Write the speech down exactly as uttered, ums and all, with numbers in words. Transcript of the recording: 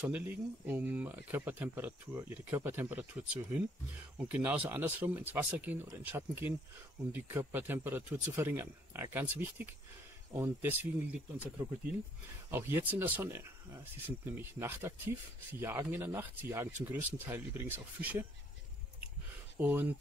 Sonne legen, um Körpertemperatur, ihre Körpertemperatur zu erhöhen, und genauso andersrum ins Wasser gehen oder in den Schatten gehen, um die Körpertemperatur zu verringern. Ganz wichtig, und deswegen liegt unser Krokodil auch jetzt in der Sonne. Sie sind nämlich nachtaktiv, sie jagen in der Nacht, sie jagen zum größten Teil übrigens auch Fische. Und